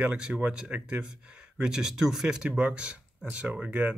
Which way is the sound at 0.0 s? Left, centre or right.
Centre.